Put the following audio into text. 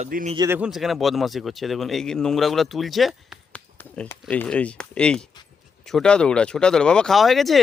দিয়ে নিজে দেখুন সেখানে বদমাশি করছে, দেখুন এই নোংরাগুলো তুলছে। এই এই এই এই ছোটা দৌড়া, ছোটা দৌড়া। বাবা খাওয়া হয়ে গেছে?